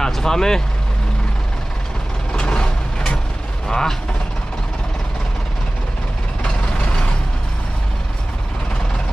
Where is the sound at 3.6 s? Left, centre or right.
Centre.